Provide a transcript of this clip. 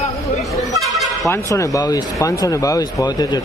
522, 522 ભાવ થયો છે.